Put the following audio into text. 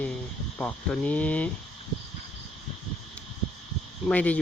ปลอกตัวนี้ ไม่ได้